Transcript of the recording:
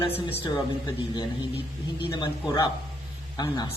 Si Mr. Robin Padilla na hindi naman corrupt ang